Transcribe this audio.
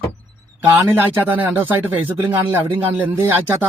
കാണില്ല ആയിച്ചാത്താനെ 2 ദിവസമായിട്ട് ഫേസ്ബുക്കിലും കാണില്ല, എവിടെയും കാണില്ല. എന്തേ ആയിച്ചാത്ത?